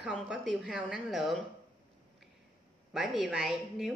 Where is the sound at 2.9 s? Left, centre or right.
Centre.